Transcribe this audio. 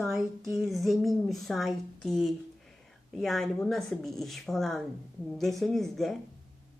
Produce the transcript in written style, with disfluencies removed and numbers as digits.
Müsait değil, zemin müsait değil. Yani bu nasıl bir iş falan deseniz de.